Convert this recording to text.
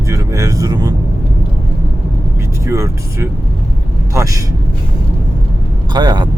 Diyorum Erzurum'un bitki örtüsü taş. Kaya.